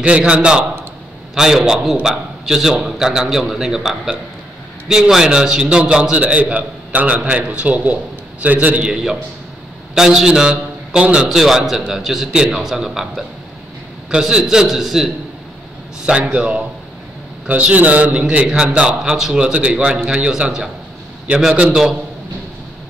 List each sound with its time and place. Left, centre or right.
0.0 s a man's voice: centre
8.9 s a man's voice: centre
16.1 s a man's voice: centre